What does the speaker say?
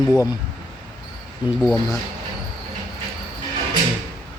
บวม มันบวมฮะ